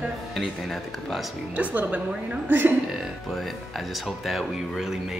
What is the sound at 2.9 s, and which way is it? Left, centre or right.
Speech, centre.